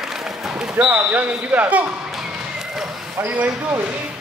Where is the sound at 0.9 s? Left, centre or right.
Right.